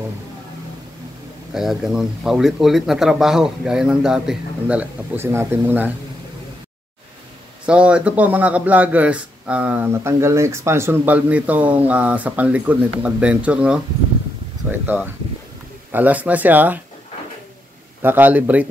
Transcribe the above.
Kaya ganun, paulit-ulit na trabaho gaya ng dati. Sandali, tapusin natin muna. So ito po mga ka-vloggers, natanggal na yung expansion valve nitong sa panlikod nitong Adventure, no. So ito, alas na siya. Kakalibrate.